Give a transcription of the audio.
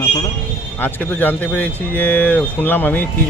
আপনারা? আজকে তো জানতে পেরেছি যে শুনলাম আমি।